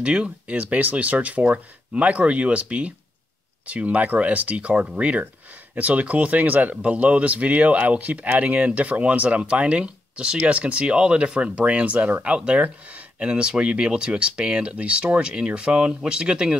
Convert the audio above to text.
Do is basically search for microUSB to micro SD card reader. And so the cool thing is that below this video, I will keep adding in different ones that I'm finding, just so you guys can see all the different brands that are out there. And then this way you'd be able to expand the storage in your phone, which the good thing